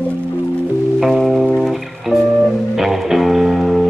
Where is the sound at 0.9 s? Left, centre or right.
Centre.